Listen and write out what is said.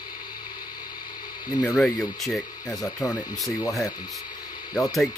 Give me a radio check as I turn it and see what happens. Y'all take